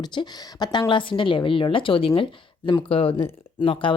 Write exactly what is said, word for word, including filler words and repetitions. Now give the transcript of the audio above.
കുറിച്ച് പത്താം ക്ലാസ്സിന്റെ ലെവലിലുള്ള ചോദ്യങ്ങൾ നമുക്ക് ഒന്ന് നോക്കാം.